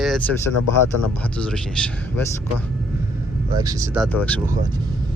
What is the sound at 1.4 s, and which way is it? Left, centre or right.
Speech, centre.